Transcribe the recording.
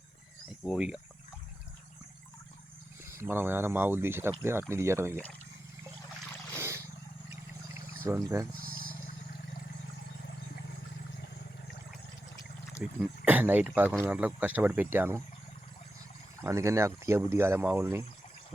అయిపోవు ఇక. మనం ఏమైనా మావులు తీసేటప్పుడే వాటిని తీయటం ఇక. చూడండి ఫ్రెండ్స్, వీటిని నైట్ 11 గంటలకు కష్టపడి పెట్టాను. అందుకని నాకు తీయబుద్ధి కాలే మావుల్ని.